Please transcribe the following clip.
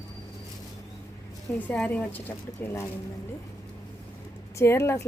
ఈ శారీ వచ్చేటప్పటికి ఇలాగుందండి. చీరలు అసలు.